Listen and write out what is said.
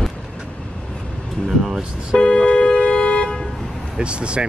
No, it's the same. It's the same.